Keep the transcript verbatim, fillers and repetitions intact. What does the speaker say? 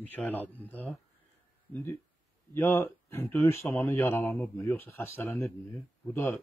Mikayıl adında. İndi ya döyüş zamanı yaralanıbmı, yoxsa xəstələnibmi? Burada.